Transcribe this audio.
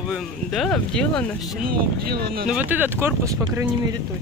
Да, обделано все. Ну, обделано. Ну вот этот корпус, по крайней мере, точно.